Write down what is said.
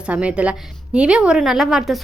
சமயத்தில் இவன் ஒரு நல்ல வார்த்தை.